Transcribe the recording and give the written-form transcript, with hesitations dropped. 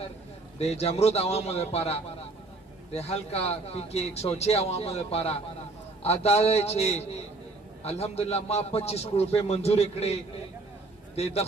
د جمرود عوامو لپاره، د حلقه PK 106 عوامو لپاره ادا دی چې الحمدلله ما 25 کروڑ روپے منظور کړې۔ د۔